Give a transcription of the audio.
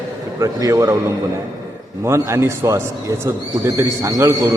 प्रक्रियेवर अवलंबून आहे. मन आणि श्वास याचं कुठेतरी सांगड करून.